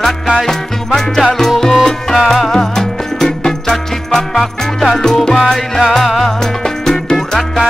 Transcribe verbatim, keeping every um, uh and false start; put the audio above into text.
Urraca y su mancha lo goza, Chachi Papajuya lo baila. Urraca.